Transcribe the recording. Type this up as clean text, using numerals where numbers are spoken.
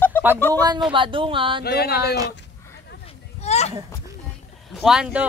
Pagdungan mo ba? Dungan, dungan. 1, 2.